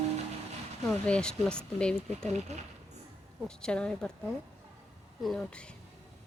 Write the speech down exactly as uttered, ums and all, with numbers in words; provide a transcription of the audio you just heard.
ನೋಡಿರಿ ಎಷ್ಟು ಮಸ್ತ್ ಬೇವಿತೈತಂತ, ಎಷ್ಟು ಚೆನ್ನಾಗಿ ಬರ್ತಾವೆ ನೋಡಿರಿ.